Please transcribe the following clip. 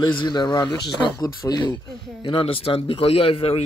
Lazing around, which is not good for you. You understand? Because you are a very